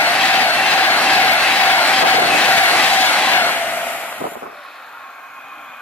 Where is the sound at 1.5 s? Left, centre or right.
Left.